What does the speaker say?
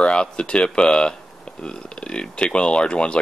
Out the tip, take one of the larger ones like